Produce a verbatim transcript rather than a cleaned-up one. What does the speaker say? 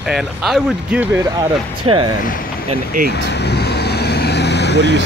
And I would give it out of ten an eight. What do you